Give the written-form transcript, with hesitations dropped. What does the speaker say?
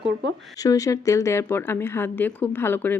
করব। সরিষার তেল দেওয়ার পর আমি হাত দিয়ে খুব ভালো করে